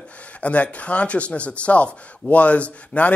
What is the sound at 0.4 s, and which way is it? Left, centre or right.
Speech, left.